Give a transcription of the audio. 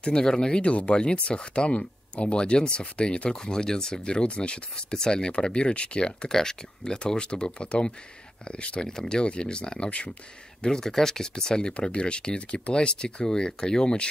Ты, наверное, видел в больницах, там у младенцев, да и не только у младенцев, берут, значит, в специальные пробирочки какашки, для того, чтобы потом, что они там делают, я не знаю. Но, в общем, берут какашки в специальные пробирочки, они такие пластиковые, каемочки.